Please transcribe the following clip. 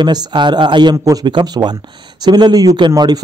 MSRIM course becomes 1. Similarly, you can modify